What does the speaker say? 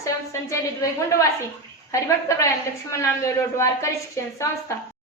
संचालित वैकुंठवासी हरिभक्त परायण लक्ष्मण नामदेव लोट वारकरी शिक्षण संस्था.